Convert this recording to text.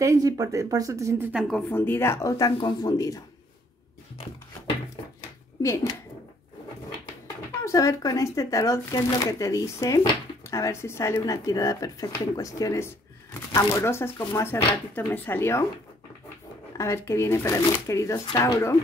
tenso y por eso te sientes tan confundida o tan confundido. Bien, vamos a ver con este tarot qué es lo que te dice. A ver si sale una tirada perfecta en cuestiones amorosas como hace ratito me salió. A ver qué viene para mis queridos Tauro.